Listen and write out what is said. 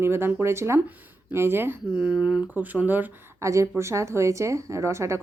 নিবেদন করেছিলাম। এই যে খুব সুন্দর আজের প্রসাদ হয়েছে, রসাটা।